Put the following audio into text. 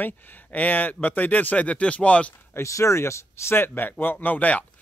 But they did say that this was a serious setback. Well, no doubt.